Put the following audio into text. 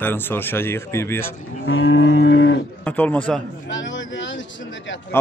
Soruşacağıq bir-bir. Olmasa.